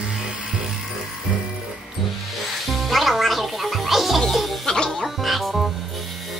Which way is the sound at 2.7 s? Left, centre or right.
Centre.